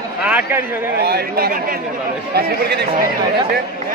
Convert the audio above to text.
আটকাই।